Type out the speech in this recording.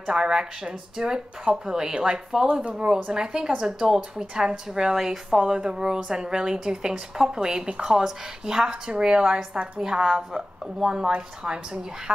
Directions, do it properly, like follow the rules. And I think as adults we tend to really follow the rules and really do things properly, because you have to realize that we have one lifetime, so you have